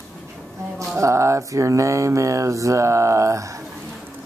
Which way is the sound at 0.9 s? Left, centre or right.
Right.